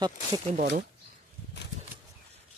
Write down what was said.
সব থেকে বড়।